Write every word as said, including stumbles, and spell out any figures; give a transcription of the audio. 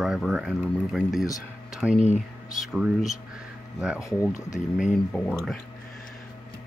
Driver and removing these tiny screws that hold the main board.